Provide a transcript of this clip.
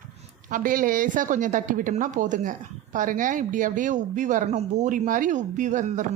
அப்படியே லேசாக கொஞ்சம் தட்டி விட்டோம்னா போதுங்க. பாருங்கள், இப்படி அப்படியே உப்பி வரணும், பூரி மாதிரி உப்பி வந்துடணும்.